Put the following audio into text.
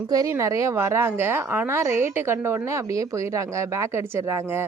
Enquiry நிறைய வராங்க. ஆனால் ரேட்டு கண்ட உடனே அப்படியே போயிடுறாங்க, பேக் அடிச்சிடுறாங்க.